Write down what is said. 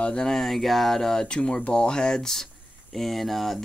Then I got two more ball heads in.